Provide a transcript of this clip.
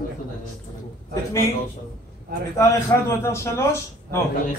את מי? את R1 או את R3? לא.